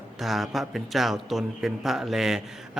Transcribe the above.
ทธาพระเป็นเจ้าตนเป็นพระแล